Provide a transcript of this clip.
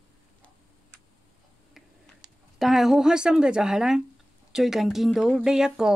但係好開心嘅就係呢，最近見到呢一個。